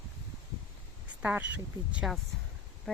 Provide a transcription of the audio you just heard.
Старший під час.